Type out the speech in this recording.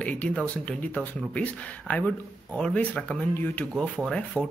18,000, 20,000 rupees, I would always recommend you to go for a